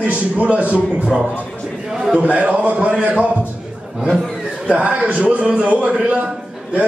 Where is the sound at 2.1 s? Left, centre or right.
Right.